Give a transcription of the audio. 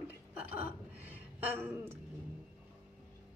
Pick that up. And.